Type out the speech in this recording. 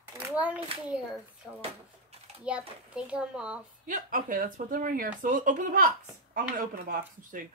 Let me see her come off. Yep, they come off. Yep, okay, let's put them right here. So open the box. I'm going to open the box and see.